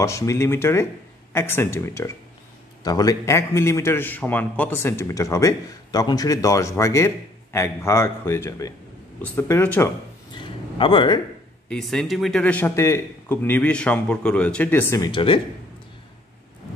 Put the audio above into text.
10 মিলিমিটারে 1 centimetre. তাহলে 1 মিলিমিটারের সমান কত সেন্টিমিটার হবে? তখন সেটি 10 ভাগের 1 ভাগ হয়ে যাবে। বুঝতে পেরেছ? আবার এই সেন্টিমিটারের সাথে খুব নিবিড় সম্পর্ক রয়েছে ডেসিমিটারের।